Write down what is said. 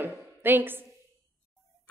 Thanks.